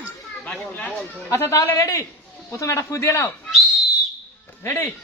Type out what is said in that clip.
আচ্ছা তাহলে রেডি, প্রথমে একটা ফু দিয়ে নাও। রেডি?